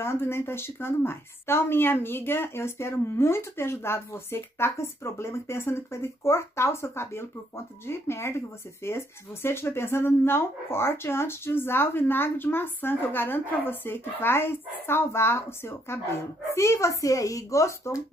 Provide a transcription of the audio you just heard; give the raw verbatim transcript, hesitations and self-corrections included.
E nem tá esticando mais. Então, minha amiga, eu espero muito ter ajudado você que tá com esse problema, pensando que vai ter que cortar o seu cabelo por conta de merda que você fez. Se você estiver pensando, não corte antes de usar o vinagre de maçã, que eu garanto pra você que vai salvar o seu cabelo. Se você aí gostou